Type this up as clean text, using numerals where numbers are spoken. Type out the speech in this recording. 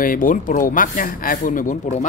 14 Pro Max nhá, iPhone 14 Pro Max.